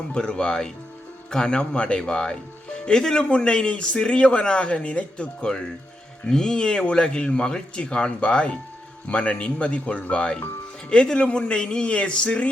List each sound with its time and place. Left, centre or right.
0.1 s speech: centre